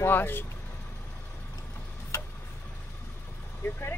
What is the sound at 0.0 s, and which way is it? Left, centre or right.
Speech, left.